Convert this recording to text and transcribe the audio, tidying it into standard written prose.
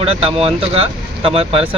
కూడా తమ వంతుగా తమ పరిసర.